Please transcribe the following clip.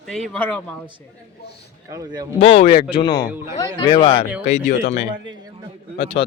તે ભરવામાં આવશે. બહુ એક જૂનો વ્યવહાર કહી દ્યો તમે અથવા.